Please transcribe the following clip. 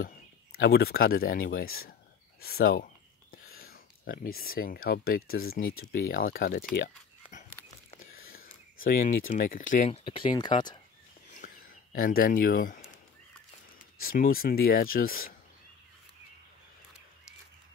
I would have cut it anyways. So let me think, how big does it need to be? I'll cut it here. So you need to make a clean cut, and then you smoothen the edges.